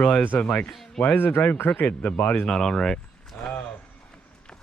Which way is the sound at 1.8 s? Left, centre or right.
Left.